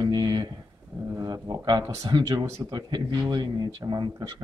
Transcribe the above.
Nei advokato samdžiausi tokiai bylai, nei čia man kažkas.